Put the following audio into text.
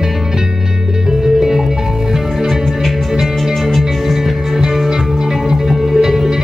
(no speech)